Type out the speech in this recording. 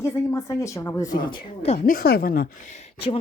Їй займатися нічим, вона буде сидіти. Так, нехай вона. Чи вона.